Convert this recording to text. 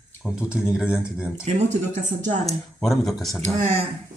Con tutti gli ingredienti dentro. E mo ti tocca assaggiare. Ora mi tocca assaggiare.